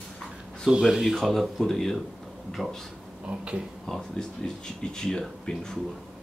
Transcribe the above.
So where the ear collar, put the ear drops. Okay. Oh, this is itchy, painful.